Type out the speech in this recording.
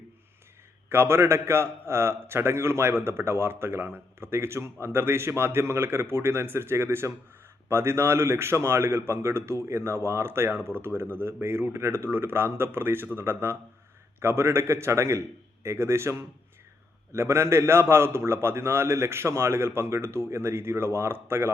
കബറടക്ക ചടങ്ങുകളുമായി ബന്ധപ്പെട്ട വാർത്തകളാണ്. പ്രത്യേകിച്ചും അന്തർദേശീയ മാധ്യമങ്ങളൊക്കെ റിപ്പോർട്ട് ചെയ്യുന്നതനുസരിച്ച് ഏകദേശം 14 ലക്ഷം ആളുകൾ പങ്കെടുത്തു എന്ന വാർത്തയാണ് പുറത്തു വരുന്നത്. ബെയ്റൂട്ടിനടുത്തുള്ള ഒരു പ്രാന്തപ്രദേശത്ത് നടന്ന കബറടക്ക ചടങ്ങിൽ ഏകദേശം ലബനാന്റെ എല്ലാ ഭാഗത്തുമുള്ള 14 ലക്ഷം ആളുകൾ പങ്കെടുത്തു എന്ന രീതിയിലുള്ള വാർത്തകളാണ്.